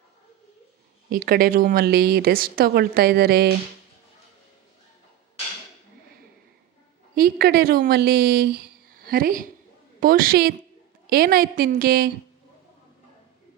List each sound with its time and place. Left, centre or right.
1.1 s a woman's voice: right
7.2 s a woman's voice: right